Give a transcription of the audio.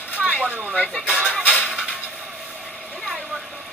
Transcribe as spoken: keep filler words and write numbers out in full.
Look what you want.